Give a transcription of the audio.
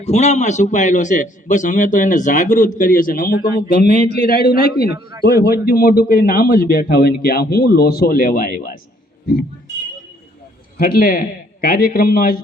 ખૂણામાં છુપાયેલો છે. બસ અમે તો એને જાગૃત કરીએ છીએ. અમુક અમુક ગમે એટલી રાયડું નાખવી ને તોય હોજ્યું મોઢું કરીને આમ જ બેઠા હોય ને કે આ હું લોસો લેવા આવ્યા છે. એટલે કાર્યક્રમનો આજ.